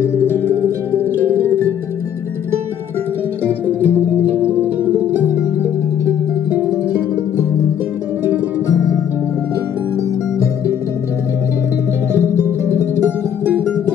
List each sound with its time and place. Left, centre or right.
0.0 s music: left
3.6 s music: right